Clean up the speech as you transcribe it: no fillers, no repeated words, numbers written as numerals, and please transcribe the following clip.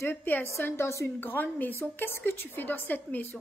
Deux personnes dans une grande maison, qu'est-ce que tu fais dans cette maison ?